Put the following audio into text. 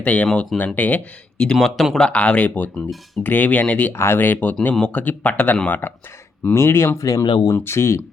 ఏమవుతుందంటే ఇది మొత్తం కూడా ఆవిరైపోతుంది, గ్రేవీ అనేది ఆవిరైపోతుంది, ముక్కకి పట్టదనమాట. మీడియం ఫ్లేమ్లో ఉంచి.